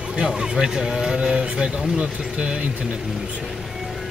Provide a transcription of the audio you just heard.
Ja, ze weten allemaal dat het internetnummers zijn.